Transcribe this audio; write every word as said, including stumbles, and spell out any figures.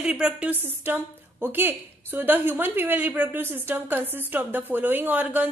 Reproductive system. Okay, so the human female reproductive system consists of the following organs.